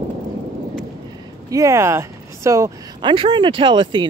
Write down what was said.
Yeah, so I'm trying to tell Athena.